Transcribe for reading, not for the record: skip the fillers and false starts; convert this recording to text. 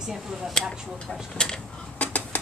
Example of a factual question.